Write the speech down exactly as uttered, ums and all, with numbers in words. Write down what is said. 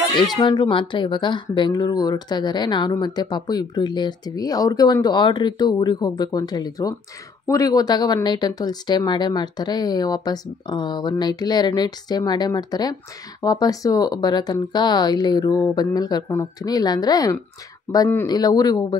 ಯಜಮಾನ್ರು ಮಾತ್ರ ಇವಾಗ ಬೆಂಗಳೂರಿಗೆ ಹೊರಡ್ತಾ ಇದ್ದಾರೆ. ನಾನು ಮತ್ತು ಪಾಪು ಇಬ್ಬರು ಇಲ್ಲೇ ಇರ್ತೀವಿ. ಅವ್ರಿಗೆ ಒಂದು ಆರ್ಡ್ರ್ ಇತ್ತು, ಊರಿಗೆ ಹೋಗಬೇಕು ಅಂತ ಹೇಳಿದರು. ಊರಿಗೆ ಹೋದಾಗ ಒನ್ ನೈಟ್ ಅಂತೂ ಅಲ್ಲಿ ಸ್ಟೇ ಮಾಡೇ ಮಾಡ್ತಾರೆ. ವಾಪಸ್ ಒನ್ ನೈಟ್ ಇಲ್ಲ ಎರಡು ನೈಟ್ ಸ್ಟೇ ಮಾಡೇ ಮಾಡ್ತಾರೆ. ವಾಪಸ್ಸು ಬರೋ ತನಕ ಇಲ್ಲೇ ಇರು, ಬಂದಮೇಲೆ ಕರ್ಕೊಂಡು ಹೋಗ್ತೀನಿ, ಇಲ್ಲಾಂದರೆ ಬಂದು ಇಲ್ಲ ಊರಿಗೆ ಹೋಗ್ಬೇಕು.